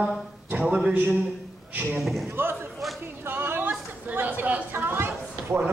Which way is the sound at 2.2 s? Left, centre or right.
Right.